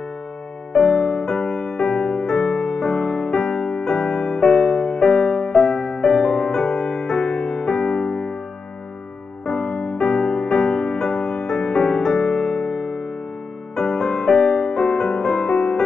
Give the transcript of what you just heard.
(no speech)